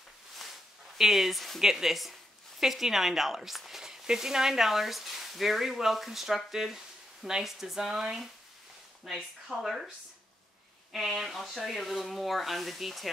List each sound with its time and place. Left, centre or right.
0.9 s speech: centre
1.6 s speech: centre
7.9 s speech: centre
9.1 s speech: centre
10.9 s speech: centre
11.3 s speech: centre